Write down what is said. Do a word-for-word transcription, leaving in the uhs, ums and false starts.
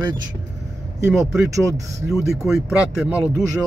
Već imao priču od ljudi koji prate malo duže.